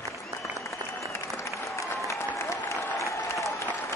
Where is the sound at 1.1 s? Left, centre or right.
Left.